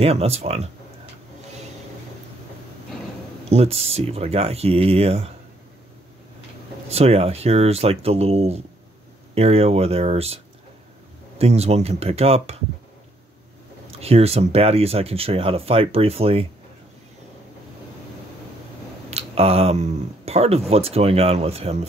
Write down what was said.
Damn, that's fun. Let's see what I got here. So yeah, here's like the little area where there's things one can pick up. Here's some baddies I can show you how to fight briefly. Part of what's going on with him,